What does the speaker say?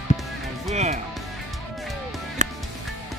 ナイス。